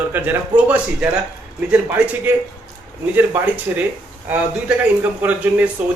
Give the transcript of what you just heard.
দরকার। যারা প্রবাসী, যারা নিজের বাড়ি ছেড়ে 2 টাকা ইনকাম করার জন্য।